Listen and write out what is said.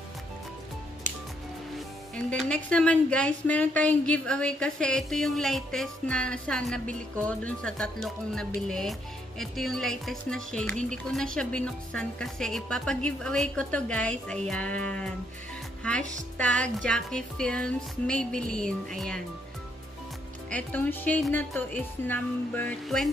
And then next naman guys, meron tayong giveaway kasi ito yung lightest na sa nabili ko, dun sa tatlo kong nabili. Ito yung lightest na shade. Hindi ko na siya binuksan kasi ipapa-giveaway ko to guys. Ayan. Hashtag Jackie Films Maybelline. Ayan. Itong shade na to is number 20.